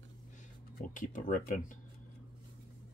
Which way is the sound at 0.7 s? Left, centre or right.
Left.